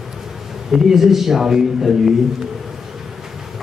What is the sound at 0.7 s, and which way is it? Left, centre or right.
Speech, centre.